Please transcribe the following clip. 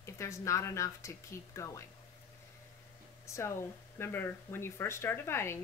if there's not enough to keep going. So remember, when you first start dividing,